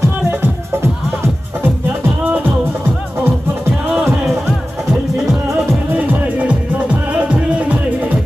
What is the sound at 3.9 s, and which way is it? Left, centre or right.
Music, centre.